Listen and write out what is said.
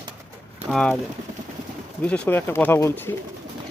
আর বিশেষ করে একটা কথা বলছি।